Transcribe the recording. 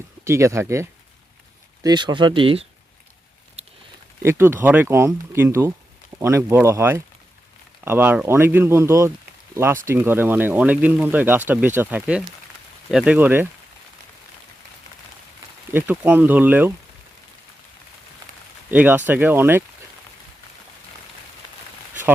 টিকে থাকে। তো এই শশাটির একটু ধরে কম, কিন্তু অনেক বড় হয়, আবার অনেক দিন পর্যন্ত লাস্টিং করে, মানে অনেক দিন পর্যন্ত এই গাছটা বেঁচে থাকে। এতে করে একটু কম ধরলেও এই গাছ থেকে অনেক।